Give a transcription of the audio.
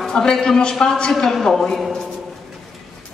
Avrete uno spazio per voi.